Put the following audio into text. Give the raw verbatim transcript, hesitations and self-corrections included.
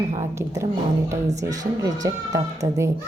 ಹಾಕಿದರೆ monetisation reject ಆಗ್ತದೆ.